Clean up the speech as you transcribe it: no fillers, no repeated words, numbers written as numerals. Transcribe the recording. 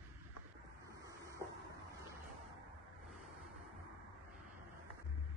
(no speech)